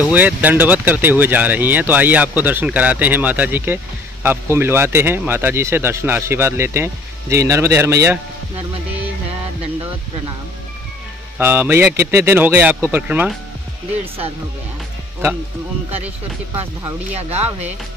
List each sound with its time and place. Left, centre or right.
0.0 s speech: centre
11.3 s speech: centre
17.1 s speech: right